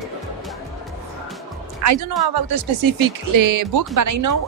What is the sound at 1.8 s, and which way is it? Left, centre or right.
Speech, right.